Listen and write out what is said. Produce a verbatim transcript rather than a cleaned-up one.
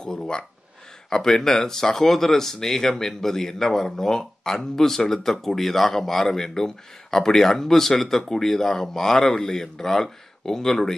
கூறுவான். அப்ப என்ன, சகோதர சிநேகம் என்பது என்ன வரணும்? அன்பு செலுத்தக்கூடியதாக மாற வேண்டும். அப்படி அன்பு செலுத்தக்கூடியதாக மாறவில்லை என்றால் உங்களுடைய